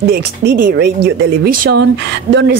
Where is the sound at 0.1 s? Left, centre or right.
Right.